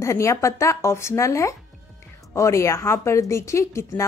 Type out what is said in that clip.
धनिया पत्ता ऑप्शनल है। और यहाँ पर देखिए कितना